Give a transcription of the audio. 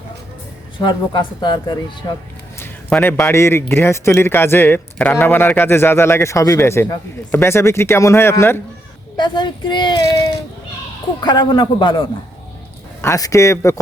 সর্বকাঁচা তরকারি সব। মানে বাড়ির গৃহস্থলীর কাজে, রান্না বান্নার কাজে যা যা লাগে সবই বেচেন। সবই বেচি। তো বেচা বিক্রি কেমন হয় আপনার? বেচা বিক্রি খুব খারাপ না, খুব ভালো না। আজকে।